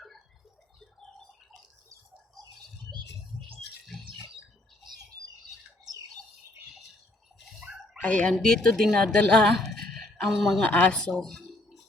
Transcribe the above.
Ayan, dito dinadala ang mga aso.